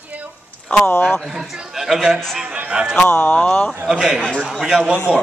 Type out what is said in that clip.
Aw. Okay. Aw. Okay, we got one more.